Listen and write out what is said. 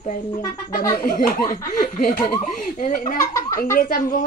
Permyo. Damo. Dali na. English ang buhok.